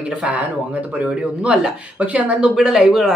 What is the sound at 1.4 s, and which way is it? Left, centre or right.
Speech, right.